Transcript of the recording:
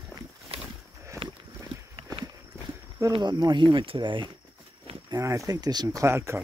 A little bit more humid today, and I think there's some cloud cover.